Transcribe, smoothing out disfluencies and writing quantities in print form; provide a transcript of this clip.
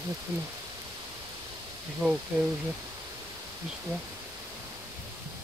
Вот она, желтая уже пришла.